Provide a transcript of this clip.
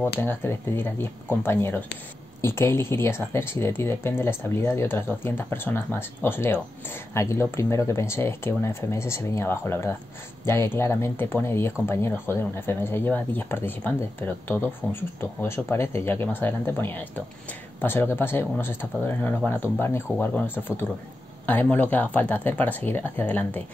Tengas que despedir a 10 compañeros. ¿Y qué elegirías hacer si de ti depende la estabilidad de otras 200 personas más? Os leo. Aquí lo primero que pensé es que una FMS se venía abajo, la verdad, ya que claramente pone 10 compañeros. Joder, una FMS lleva 10 participantes, pero todo fue un susto, o eso parece, ya que más adelante ponía esto. Pase lo que pase, unos estafadores no nos van a tumbar ni jugar con nuestro futuro. Haremos lo que haga falta hacer para seguir hacia adelante.